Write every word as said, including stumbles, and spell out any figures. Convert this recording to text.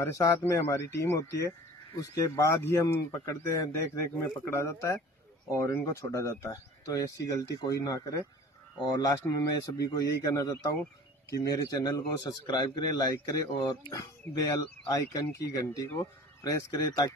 हमारे साथ में हमारी टीम होती है, उसके बाद ही हम पकड़ते हैं, देख रेख में पकड़ा जाता है और इनको छोड़ा जाता है। तो ऐसी गलती कोई ना करे। और लास्ट में मैं सभी को यही कहना चाहता हूँ कि मेरे चैनल को सब्सक्राइब करें, लाइक करें और बेल आइकन की घंटी को प्रेस करें ताकि।